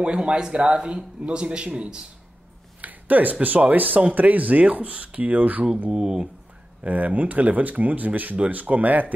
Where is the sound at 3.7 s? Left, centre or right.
Right.